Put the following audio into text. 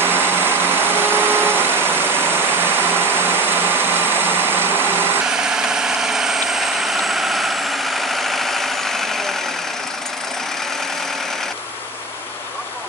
(no speech)